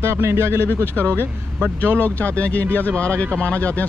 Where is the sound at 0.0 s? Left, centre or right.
Right.